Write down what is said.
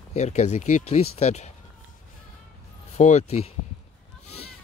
Érkezik itt, Listed Folti.